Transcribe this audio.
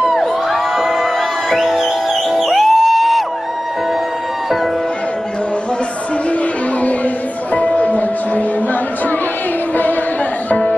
No more secrets, what dream I'm dreaming, but.